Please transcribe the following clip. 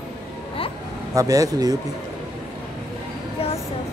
Eh? Baba ya Yesu ni yupi? Joseph.